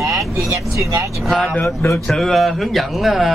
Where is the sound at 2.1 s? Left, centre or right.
Centre.